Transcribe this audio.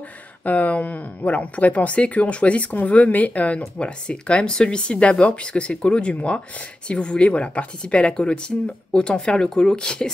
Voilà, on pourrait penser qu'on choisit ce qu'on veut, mais non, voilà, c'est quand même celui-ci d'abord, puisque c'est le colo du mois. Si vous voulez, voilà, participer à la colo team, autant faire le colo qui est